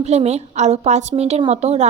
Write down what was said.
ফ্লেমে আরও 5 মিনিটের মতো।